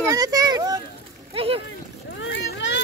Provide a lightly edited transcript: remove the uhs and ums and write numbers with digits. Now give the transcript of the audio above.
Run a third. Right here.